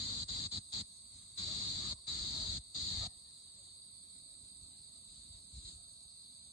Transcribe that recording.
(no speech)